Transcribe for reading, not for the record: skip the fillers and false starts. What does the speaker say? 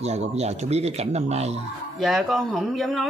Giờ cũng giờ cho biết cái cảnh năm nay. Dạ con không dám nói.